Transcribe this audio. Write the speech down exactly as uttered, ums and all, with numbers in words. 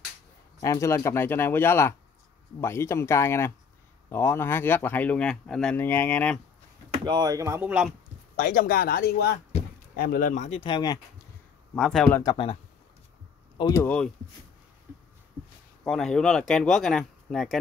Em sẽ lên cặp này cho anh em với giá là bảy trăm k nha anh em. Đó, nó hát rất là hay luôn nha anh em nghe nghe anh em. Rồi cái mã bốn mươi lăm bảy trăm k đã đi qua. Em lại lên mã tiếp theo nha. Mã theo lên cặp này nè. Ôi giời ơi. Con này hiệu nó là Kenworth anh em. Nè.